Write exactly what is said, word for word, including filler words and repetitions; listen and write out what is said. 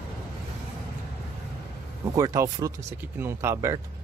Vou cortar o fruto, esse aqui que não tá aberto.